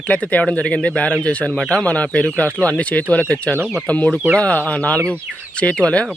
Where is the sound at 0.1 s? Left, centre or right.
Centre.